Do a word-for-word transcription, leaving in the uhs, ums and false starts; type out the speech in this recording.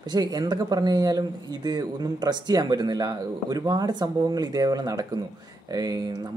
പക്ഷേ എന്തൊക്കെ പറഞ്ഞു കഴിഞ്ഞാലും ഇത് ഒന്നും ട്രസ്റ്റ് ചെയ്യാൻ പറ്റുന്നില്ല. ഒരുപാട് സംഭവങ്ങൾ ഇതേപോലെ നടക്കുന്നു.